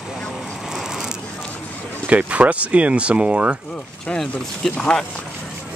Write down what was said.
Okay, press in some more. Oh, trying, but it's getting hot.